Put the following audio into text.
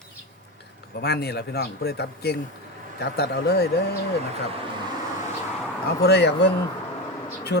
ประมาณนี้แหละพี่น้องผู้ใดตัดเก่งจับตัดเอาเลยเด้อนะครับ เอาผู้ใดอยากเบิ่ง ชุด